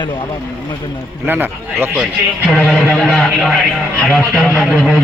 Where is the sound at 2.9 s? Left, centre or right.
Centre.